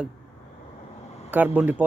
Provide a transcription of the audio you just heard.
Carbon deposit.